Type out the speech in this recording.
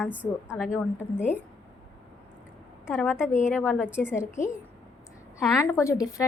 అలాగే ఉంటుంది. తర్వాత వేరే వాళ్ళు వచ్చేసరికి హ్యాండ్ కొంచెం డిఫరెంట్.